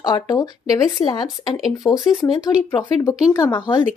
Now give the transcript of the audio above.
Auto, Divi's Labs and Infosys में थोड़ी profit booking का माहौल दिखा।